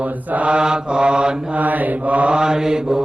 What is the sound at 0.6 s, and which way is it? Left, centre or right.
Mantra, right.